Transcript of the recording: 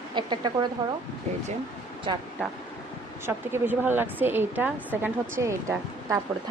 একটা একটা করে ধরো। এই যে চারটা, সব থেকে বেশি ভালো লাগছে এইটা, সেকেন্ড হচ্ছে এইটা, তারপরে।